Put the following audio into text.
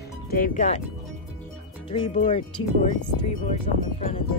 Dave got three boards, two boards, three boards on the front of the